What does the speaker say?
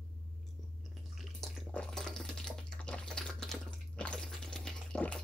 (no speech)